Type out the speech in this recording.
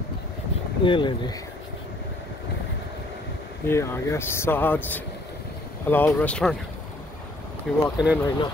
ये ले जी, ये आ गया Saad's Halal restaurant. You're walking in right now.